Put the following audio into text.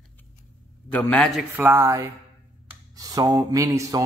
The Magicfly mini sewing.